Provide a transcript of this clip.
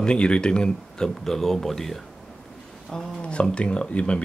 Something irritating the lower body. Oh. Something, it might be.